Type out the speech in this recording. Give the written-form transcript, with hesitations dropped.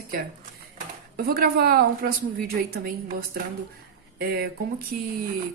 Quer. Eu vou gravar um próximo vídeo aí também mostrando como que.